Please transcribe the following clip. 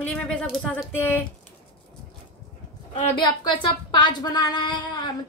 उंगली में भी ऐसा घुसा सकते हैं। और अभी आपको ऐसा 5 बनाना है।